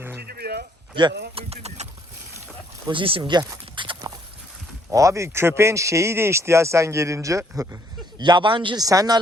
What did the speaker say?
Gibi ya. Gel. Kosisim gel. Abi köpeğin şeyi değişti ya sen gelince. Yabancı seninle.